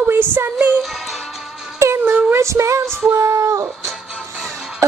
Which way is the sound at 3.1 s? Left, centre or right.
Right.